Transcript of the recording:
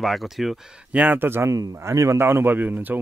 भएको थियो। यहाँ त झन् हामीभन्दा अनुभवी हुनुहुन्छ।